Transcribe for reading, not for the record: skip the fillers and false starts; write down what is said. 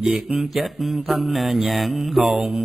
Việc chết thanh nhãn hồn.